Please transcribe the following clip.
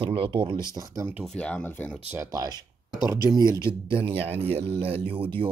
العطور اللي استخدمته في عام 2019. عطر جميل جدا يعني اللي هو ديور.